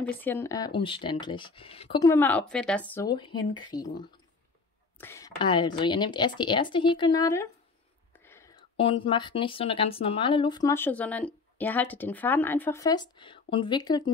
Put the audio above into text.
Bisschen umständlich. Gucken wir mal, ob wir das so hinkriegen. Also, ihr nehmt erst die erste Häkelnadel und macht nicht so eine ganz normale Luftmasche, sondern ihr haltet den Faden einfach fest und wickelt